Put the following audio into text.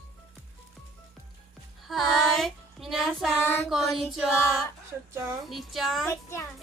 はい、皆さんこんにちは。しょっちゃん、りっちゃん。